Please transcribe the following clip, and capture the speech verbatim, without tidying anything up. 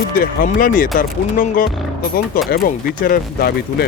বিরুদ্ধে হামলা নিয়ে তার পূর্ণাঙ্গ তদন্ত এবং বিচারের দাবি তুলেন।